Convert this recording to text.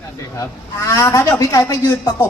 ครับ ครับเดี๋ยวพี่ไกด์ไปยืนประกบ